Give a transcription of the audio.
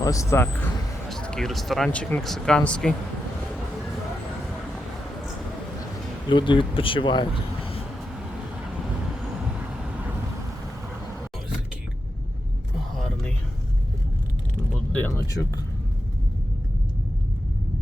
Ось так. Ось такий ресторанчик мексиканський. Люди відпочивають. Ось такий гарний будиночок.